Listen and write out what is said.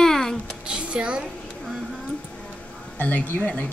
Did you film? Mm-hmm. I like you, I like.